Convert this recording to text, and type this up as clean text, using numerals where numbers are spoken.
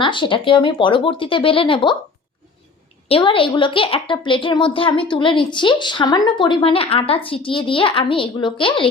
সেটাকেও আমি পরবর্তীতে বেলে নেব। এবার এগুলোকে একটা প্লেটের মধ্যে আমি তুলে নিচ্ছি। সামান্য পরিমাণে আটা ছিটিয়ে দিয়ে আমি এগুলোকে।